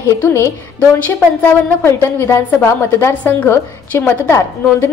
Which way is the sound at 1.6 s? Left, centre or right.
Left.